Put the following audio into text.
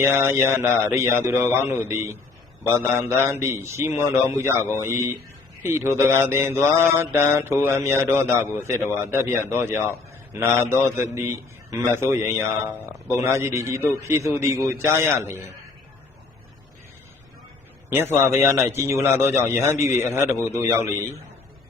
ရဟန္တာ အရိယာသူတော်ကောင်းတို့သည် ပသံသန္တိ ချီးမွမ်းတော်မူကြကုန်၏။ ဟိ ထိုစကားသင်သွား တံ ထိုအမျက်ဒေါသကို စေတဝါ သတ်ဖြတ်သောကြောင့် နာသောစတိ မစိုးရိမ်ရ။ ပုဏ္ဏားကြီးသည် ဤသို့ဖြေဆိုသည်ကို ကြားရလျှင် မြတ်စွာဘုရား၌ ကြည်ညိုလှသောကြောင့် ရဟန်းပြု၍ အရဟတ္တဖိုလ်သို့ ရောက်လေ၏။